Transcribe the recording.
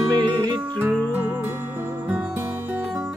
Me through.